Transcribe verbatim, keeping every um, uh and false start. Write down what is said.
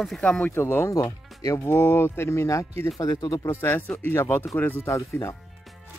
Não ficar muito longo, eu vou terminar aqui de fazer todo o processo e já volto com o resultado final.